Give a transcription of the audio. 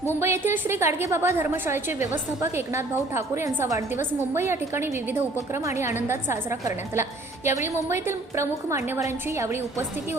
मुंबई येथील श्री गाडगेबाबा धर्मशाळेचे व्यवस्थापक एकनाथ भाऊ ठाकूर यांचा वाढदिवस मुंबई या ठिकाणी विविध उपक्रम आणि आनंदात साजरा करण्यात आला. यावेळी मुंबईतील प्रमुख मान्यवरांची यावेळी उपस्थिती.